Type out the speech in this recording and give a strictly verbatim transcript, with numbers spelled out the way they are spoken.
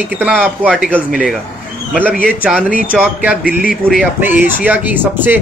कितना आपको आर्टिकल्स मिलेगा। मतलब ये चांदनी चौक क्या दिल्ली पूरे अपने एशिया की सबसे।